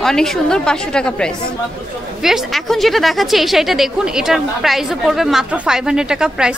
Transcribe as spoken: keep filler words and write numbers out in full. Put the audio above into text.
অনেক সুন্দর, পাঁচশো টাকা প্রাইস। ভিউয়ার্স, এখন যেটা দেখাচ্ছি এই শাড়িটা দেখুন, এটার প্রাইসও পড়বে মাত্র ফাইভ হান্ড্রেড টাকা প্রাইস।